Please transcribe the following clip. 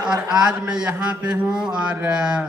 और आज मैं यहाँ पे हूँ और।